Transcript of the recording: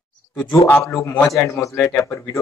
तो जो आप लोग मौज एंड मॉजुलेट ऐप पर वीडियो